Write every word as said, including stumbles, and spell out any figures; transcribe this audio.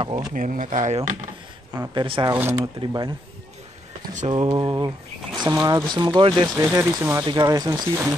Ako, meron na tayo. Mga per sako na Nutribun. So, sa mga gusto mag-order, especially sa mga taga Quezon City,